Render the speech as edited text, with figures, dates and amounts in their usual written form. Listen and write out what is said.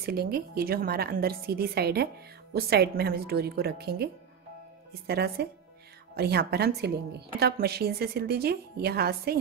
सिलेंगे। ये जो हमारा अंदर सीधी साइड है उस साइड में हम इस डोरी को रखेंगे इस तरह से और यहाँ पर हम सिलेंगे। तो आप मशीन से सिल दीजिए या हाथ से।